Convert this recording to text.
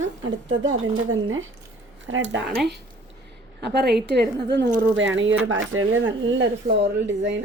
അടുത്തത് അതിന്റെ തന്നെ റെഡാണേ. അപ്പോൾ റേറ്റ് വരുന്നത് 100 രൂപയാണ്. ഈ ഒരു പാറ്റേണിൽ നല്ലൊരു ഫ്ലോറൽ ഡിസൈൻ.